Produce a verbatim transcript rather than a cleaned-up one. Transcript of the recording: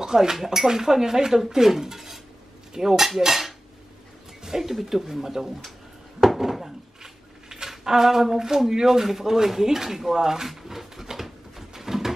Kai, a whangi whangi ngai tau teri. Ke oki ai. Ei tupi tupi matau. Ala ka mo pongi liongi ni whakawe ke hiki koa.